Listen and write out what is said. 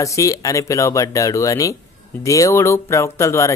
మసీహ్ అని పిలువబడ్డాడు అని దేవుడు ప్రవక్తల ద్వారా.